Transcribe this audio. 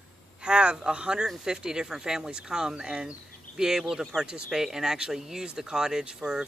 Have 150 different families come and be able to participate and actually use the cottage for